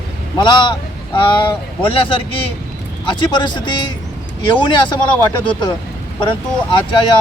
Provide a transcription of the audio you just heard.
मला बोलण्यासारखी अशी परिस्थिती येऊ नये असं मला वाटत होतं, परंतु आजच्या या.